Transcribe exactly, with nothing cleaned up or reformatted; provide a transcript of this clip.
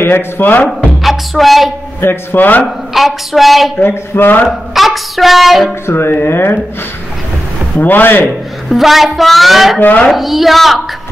X for X-ray. X for X-ray. X for X-ray. X-ray. And Y. Y for, Y for York.